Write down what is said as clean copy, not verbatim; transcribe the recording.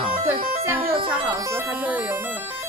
对，这样又插好的时候，它就会有那个。